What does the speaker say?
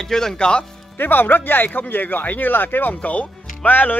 Chưa từng có. Cái vòng rất dày, không dễ gãy như là cái vòng cũ. Và lưỡi.